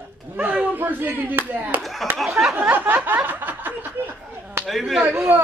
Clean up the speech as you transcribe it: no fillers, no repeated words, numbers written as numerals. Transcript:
There's only one person that can do that. Amen. Like, whoa.